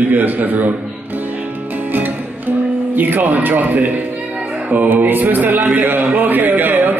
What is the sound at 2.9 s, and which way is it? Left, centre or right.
A man's voice, right.